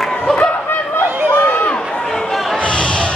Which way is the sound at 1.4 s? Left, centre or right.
Left.